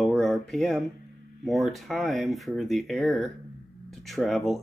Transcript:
Lower RPM, more time for the air to travel